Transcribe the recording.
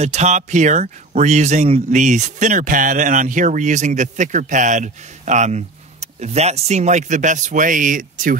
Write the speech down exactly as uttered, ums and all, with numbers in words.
The top here, we're using the thinner pad, and on here we're using the thicker pad. Um, that seemed like the best way to